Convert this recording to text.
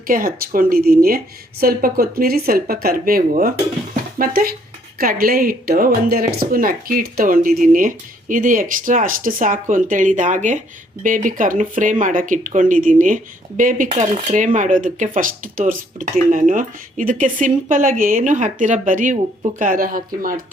ಹಚ್ಕೊಂಡಿದ್ದೀನಿ. ಸ್ವಲ್ಪ ಕೊತ್ತಂಬರಿ, ಸ್ವಲ್ಪ ಕರಿಬೇವು ಮತ್ತು ಕಡಲೆ ಹಿಟ್ಟು, ಒಂದೆರಡು ಸ್ಪೂನ್ ಅಕ್ಕಿ ಹಿಟ್ಟು ತೊಗೊಂಡಿದ್ದೀನಿ. ಇದು ಎಕ್ಸ್ಟ್ರಾ ಅಷ್ಟು ಸಾಕು ಅಂತೇಳಿ ಇದು ಹಾಗೆ baby corn fry ಮಾಡೋಕ್ಕೆ ಇಟ್ಕೊಂಡಿದ್ದೀನಿ. Baby corn fry ಮಾಡೋದಕ್ಕೆ ಫಸ್ಟ್ ತೋರಿಸ್ಬಿಡ್ತೀನಿ ನಾನು. ಇದಕ್ಕೆ ಸಿಂಪಲಾಗಿ ಏನೂ ಹಾಕ್ತೀರ, ಬರೀ ಉಪ್ಪು ಖಾರ ಹಾಕಿ ಮಾಡ್ತಾ.